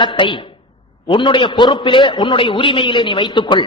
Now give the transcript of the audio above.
உன்னுடைய பொறுப்பிலே உன்னுடைய உரிமையிலே நீ வைத்துக்கொள்.